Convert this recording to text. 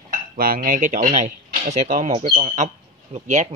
Và ngay cái chỗ này nó sẽ có một cái con ốc lục giác.